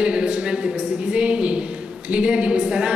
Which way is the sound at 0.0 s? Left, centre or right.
Right.